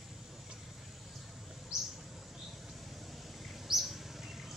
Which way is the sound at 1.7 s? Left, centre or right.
Centre.